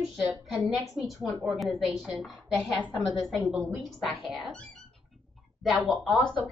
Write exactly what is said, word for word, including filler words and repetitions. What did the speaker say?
Connects me to an organization that has some of the same beliefs I have, that will also